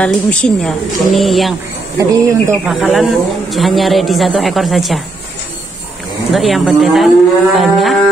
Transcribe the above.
Limusin ya. Ini yang tadi untuk bakalan hanya ready satu ekor saja. Untuk yang pedetan banyak.